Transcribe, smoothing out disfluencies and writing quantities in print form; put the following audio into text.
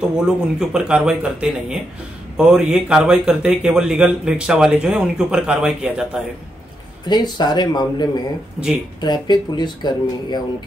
तो वो लोग उनके ऊपर कार्रवाई करते नहीं है और ये कार्रवाई करते हैं केवल लीगल रिक्शा वाले जो है उनके ऊपर कार्रवाई किया जाता है। अच्छा, इस सारे मामले में जी ट्रैफिक पुलिसकर्मी या उनके।